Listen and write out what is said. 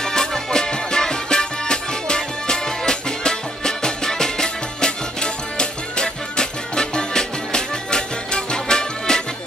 (no speech)